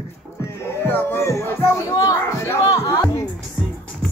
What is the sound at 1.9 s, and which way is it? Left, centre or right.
Music, left.